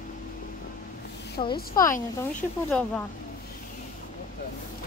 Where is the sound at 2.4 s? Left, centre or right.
Centre.